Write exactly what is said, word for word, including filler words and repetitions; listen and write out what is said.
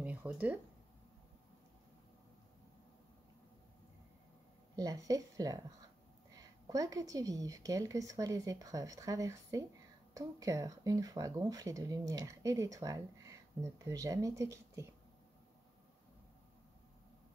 Numéro deux. La Fée Fleur. Quoi que tu vives, quelles que soient les épreuves traversées, ton cœur, une fois gonflé de lumière et d'étoiles, ne peut jamais te quitter.